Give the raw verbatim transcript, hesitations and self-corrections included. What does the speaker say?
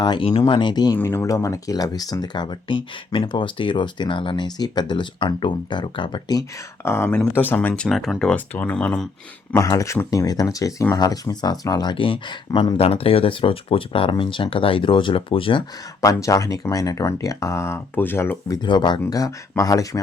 ఆ ఇనుము అనేది మినుములో మనకి లభిస్తుంది కాబట్టి మినప వస్తువు ఈరోజు తినాలనేసి పెద్దలు అంటూ ఉంటారు. కాబట్టి మినుముతో సంబంధించినటువంటి వస్తువును మనం మహాలక్ష్మికి నివేదన చేసి మహాలక్ష్మి శాసనం, అలాగే మనం ధనత్రయోదశి రోజు పూజ ప్రారంభించాం కదా, ఐదు రోజుల పూజ పంచాహనికమైనటువంటి ఆ పూజలో విధిలో భాగంగా మహాలక్ష్మి.